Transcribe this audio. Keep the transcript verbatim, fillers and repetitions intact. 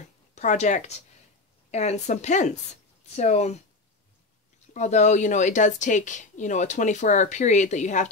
project and some pins. So although, you know, it does take, you know, a twenty-four hour period that you have